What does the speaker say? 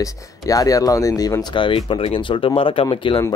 யார் யாரெல்லாம் வந்து இந்த ஈவெண்ட்ஸ்க்காக வெயிட் பண்ணுறீங்கன்னு சொல்லிட்டு மறக்காம கீழே.